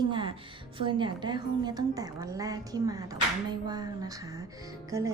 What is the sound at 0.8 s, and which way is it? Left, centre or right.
A woman's voice, centre.